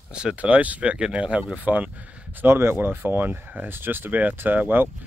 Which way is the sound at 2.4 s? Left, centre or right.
Right.